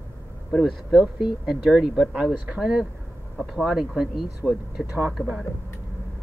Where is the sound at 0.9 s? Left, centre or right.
Centre.